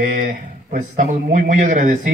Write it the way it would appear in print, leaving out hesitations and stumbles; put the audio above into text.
Pues estamos muy, muy agradecidos.